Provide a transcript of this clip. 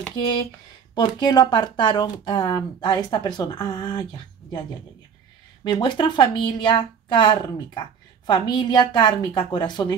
Qué lo apartaron a esta persona? Ah, ya. Me muestran familia kármica. Familia kármica, corazones.